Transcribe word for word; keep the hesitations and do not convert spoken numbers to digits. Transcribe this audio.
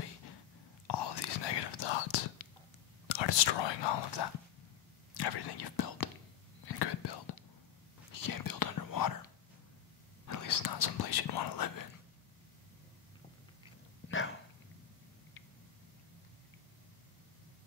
All of these negative thoughts are destroying all of that. Everything you've built and could build. You can't build underwater. At least not someplace you'd want to live in. Now,